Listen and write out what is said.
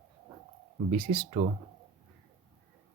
বিশিষ্ট।